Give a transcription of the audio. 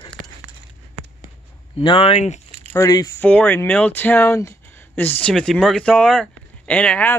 9:34 in Milltown. This is Timothy Mergenthaler, and I have